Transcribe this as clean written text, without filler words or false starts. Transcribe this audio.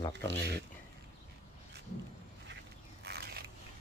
หรับต้นนี้